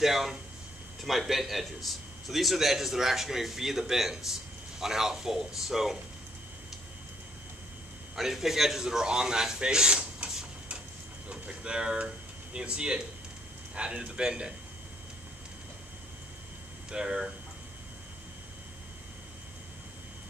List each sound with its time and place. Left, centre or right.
0.0 s a man's voice: centre
8.2 s a man's voice: centre
16.9 s speech: centre